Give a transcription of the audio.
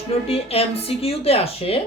প্রশ্নটি এমসিকিউতে আসে।